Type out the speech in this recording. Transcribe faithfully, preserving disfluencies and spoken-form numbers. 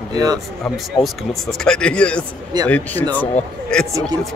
Wir Ja. haben es ausgenutzt, dass keiner hier ist. Ja, Da hinten steht's genau. nochmal. Wir gehen.